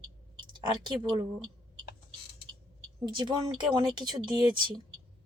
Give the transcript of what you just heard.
আর কি বলবো, জীবনকে অনেক কিছু দিয়েছি।